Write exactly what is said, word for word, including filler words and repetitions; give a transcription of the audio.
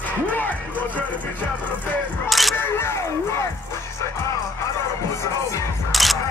What? You gonna try to bitch out to the feds? What? What she say? Uh, I got a pussy hoe.